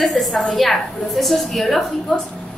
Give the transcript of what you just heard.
Es desarrollar procesos biológicos.